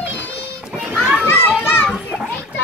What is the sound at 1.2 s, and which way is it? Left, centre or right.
Children playing, left.